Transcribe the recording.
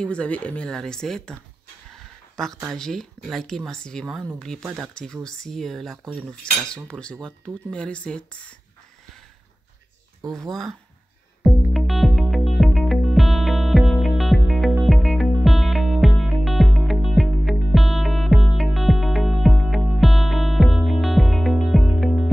Si vous avez aimé la recette, partagez, likez massivement. N'oubliez pas d'activer aussi la cloche de notification pour recevoir toutes mes recettes. Au revoir.